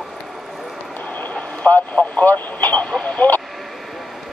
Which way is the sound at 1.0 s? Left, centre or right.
Left.